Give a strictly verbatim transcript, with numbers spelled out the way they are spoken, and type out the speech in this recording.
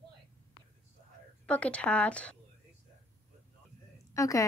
Bucket hat. Okay.